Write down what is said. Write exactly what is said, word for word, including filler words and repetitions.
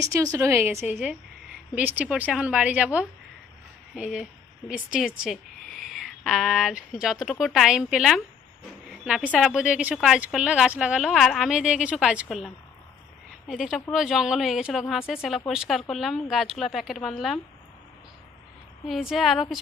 বৃষ্টিও শুরু হয়ে গেছে, এই যে বৃষ্টি পড়ছে, এখন বাড়ি যাব। এই যে বৃষ্টি হচ্ছে। আর যতটুকু টাইম পেলাম, নাফিসার আব্বু দিয়ে কিছু কাজ করলো, গাছ লাগালো, আর আমি দিয়ে কিছু কাজ করলাম। এই দিকটা পুরো জঙ্গল হয়ে গেছিলো ঘাসে, সেগুলো পরিষ্কার করলাম, গাছগুলো প্যাকেট বাঁধলাম। এই যে আরও কিছু।